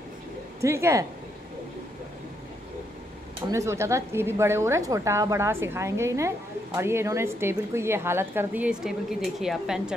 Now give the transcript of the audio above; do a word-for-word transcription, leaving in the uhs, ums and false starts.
ठीक है। हमने सोचा था ये भी बड़े हो रहे हैं, छोटा बड़ा सिखाएंगे इन्हें, और ये इन्होंने इस टेबल को ये हालत कर दी है इस टेबल की। देखिए आप पेन।